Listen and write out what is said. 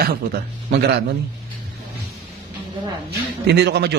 Ah, puta. Manggaranon ni. Manggaranon. Hindi ka.